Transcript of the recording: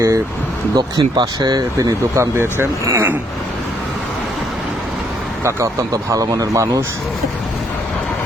দক্ষিণ পাশে তিনি দোকান দিয়েছেন। কাকা অত্যন্ত ভালো মনের মানুষ।